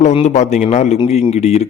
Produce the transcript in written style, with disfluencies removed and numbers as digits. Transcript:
வந்து பார்த்தீங்கன்னா Lungi Ngidi.